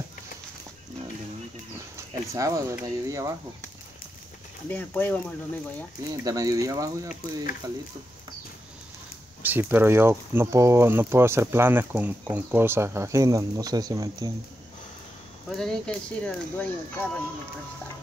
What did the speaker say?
No, el domingo no. El sábado de mediodía abajo. Bien, pues íbamos el domingo ya. Sí, de mediodía abajo ya puede ir Carlito. Sí, pero yo no puedo hacer planes con cosas ajenas, no sé si me entienden. Pues tenía que decir al dueño del carro y lo prestaba.